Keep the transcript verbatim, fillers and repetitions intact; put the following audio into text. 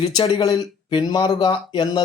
തിരിച്ചടികളിൽ പിന്മാറുക എന്ന.